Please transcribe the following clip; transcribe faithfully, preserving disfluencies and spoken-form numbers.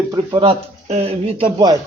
Препарат е, Вітабайт.